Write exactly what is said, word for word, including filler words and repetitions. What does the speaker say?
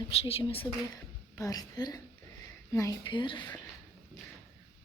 Przejdziemy sobie parter najpierw.